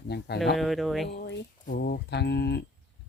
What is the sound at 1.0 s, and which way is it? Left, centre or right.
Speech, left.